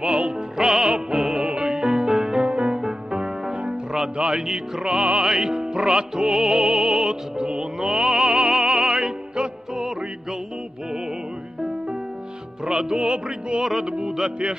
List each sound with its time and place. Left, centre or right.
0.0 s music: right
0.6 s music: right
0.8 s music: right
2.4 s music: right
2.7 s music: right
5.2 s music: right
12.6 s music: right